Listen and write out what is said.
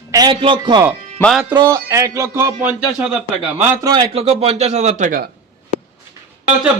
1 লক্ষ, মাত্র 1,50,000 টাকা, মাত্র 1,50,000 টাকা। হচ্ছে।